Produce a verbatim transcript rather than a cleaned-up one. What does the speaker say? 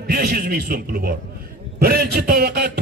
besh yuz ming so'm puli bor. Birinchi tovoqqa.